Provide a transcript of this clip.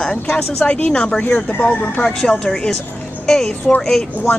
And Cass's ID number here at the Baldwin Park Shelter is A481.